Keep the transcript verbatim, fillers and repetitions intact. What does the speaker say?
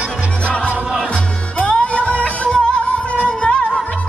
Ой, ви, хлопці, не.